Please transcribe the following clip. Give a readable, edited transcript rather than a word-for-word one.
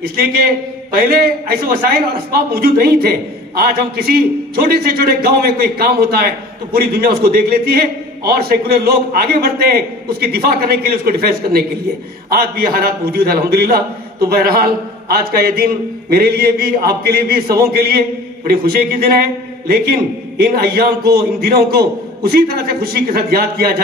इसलिए कि पहले ऐसे वसाइल और असबाब मौजूद नहीं थे। आज हम किसी छोटे से छोटे गांव में कोई काम होता है तो पूरी दुनिया उसको देख लेती है और सेकुलर लोग आगे बढ़ते हैं उसकी दिफा करने के लिए, उसको डिफेंस करने के लिए। आज भी ये हालात मौजूद है अल्हम्दुलिल्लाह। तो बहरहाल आज का ये दिन मेरे लिए भी, आपके लिए भी, सबों के लिए बड़ी खुशी की दिन है, लेकिन इन अय्याम को, इन दिनों को उसी तरह से खुशी के साथ याद किया जाए।